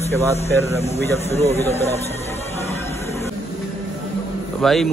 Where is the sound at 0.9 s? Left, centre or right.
Left.